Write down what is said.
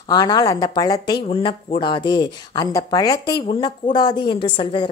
ஆனால் அந்த பழத்தை உண்ணக்கூடாது. அந்த பழத்தை உண்ணக்கூடாது என்று சொல்வதற்கு.